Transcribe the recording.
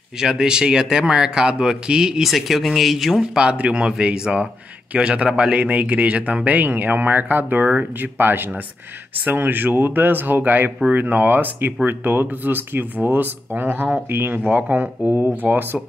Já deixei até marcado aqui. Isso aqui eu ganhei de um padre uma vez, ó. Que eu já trabalhei na igreja também. É um marcador de páginas. São Judas, rogai por nós e por todos os que vos honram e invocam o vosso